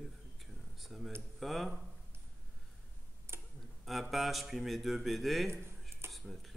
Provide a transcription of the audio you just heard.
Ça m'aide pas. Apache puis mes deux BD. Je vais juste mettre.